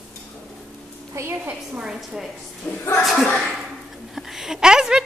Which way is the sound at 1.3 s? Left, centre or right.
Right.